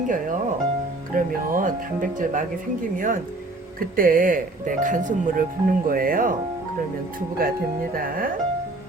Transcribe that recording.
생겨요. 그러면 단백질 막이 생기면 그때 간수물을 붓는 거예요. 그러면 두부가 됩니다.